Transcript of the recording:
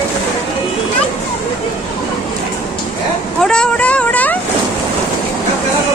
ওরা ওরা ওরা।